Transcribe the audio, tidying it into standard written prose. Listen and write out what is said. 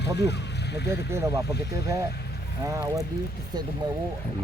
ထီဘိ နတဲတကဲလီၤဘၣ် ပကတဲဖဲ အဝဲဒ်တစဲးတမှဲးဖိ။